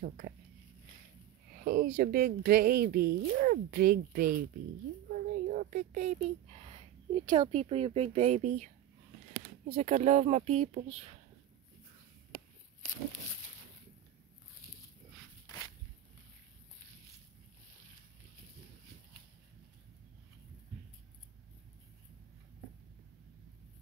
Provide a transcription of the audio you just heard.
Okay. He's a big baby. You're a big baby. You're a big baby. You tell people you're a big baby. He's like, I love my peoples.